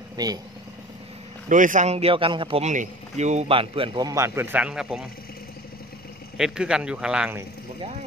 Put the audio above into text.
นี่ โดยช่างเดียวกันครับผมนี่ อยู่บ้านเพื่อนผม บ้านเพื่อนสันครับผม เฮ็ดคือกันอยู่ข้างล่างนี่